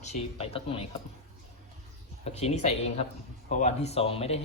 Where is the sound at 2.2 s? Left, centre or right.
Left.